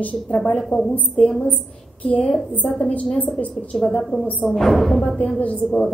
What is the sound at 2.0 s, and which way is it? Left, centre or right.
A woman's voice, left.